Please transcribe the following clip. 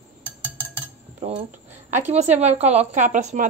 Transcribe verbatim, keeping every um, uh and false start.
Pronto. Aqui você vai colocar aproximadamente